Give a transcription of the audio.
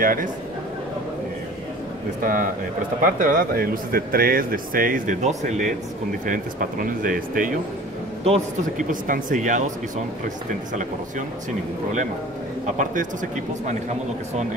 Por esta parte, ¿verdad? Luces de 3, de 6, de 12 LEDs con diferentes patrones de destello. Todos estos equipos están sellados y son resistentes a la corrosión sin ningún problema. Aparte de estos equipos, manejamos lo que son